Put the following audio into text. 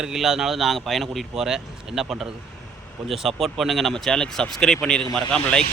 இல்லாதனால நாங்கள் பையனை கூட்டிகிட்டு போகிறேன். என்ன பண்ணுறது? கொஞ்சம் சப்போர்ட் பண்ணுங்கள். நம்ம சேனலுக்கு சப்ஸ்கிரைப் பண்ணிடுங்க. மறக்காமல் லைக்.